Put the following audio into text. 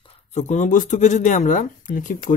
তো কোনো বস্তুকে যদি আমরা নিক্ষেপ করি।